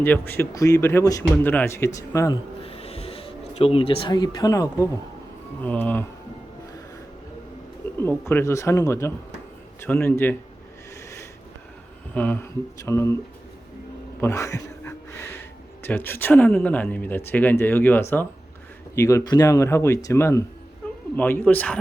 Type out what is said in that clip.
이제 혹시 구입을 해보신 분들은 아시겠지만 조금 이제 살기 편하고 뭐 그래서 사는 거죠. 저는 이제 저는 뭐라 해야 되나, 제가 추천하는 건 아닙니다. 제가 이제 여기 와서 이걸 분양을 하고 있지만 막 이걸 사라.